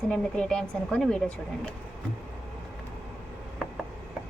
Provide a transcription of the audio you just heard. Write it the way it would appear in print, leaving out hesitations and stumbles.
నేమ్ని 3 times అనుకొని video చూడండి.